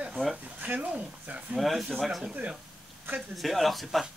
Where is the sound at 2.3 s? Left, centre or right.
Centre.